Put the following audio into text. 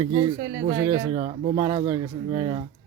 কি বউ চলে বসে গেছে গা, বউ মারা যায় গেছে জায়গা।